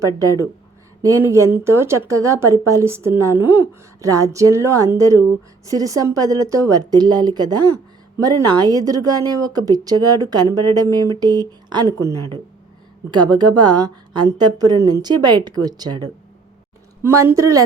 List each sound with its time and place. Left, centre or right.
1.0 s speech: centre
13.1 s speech: centre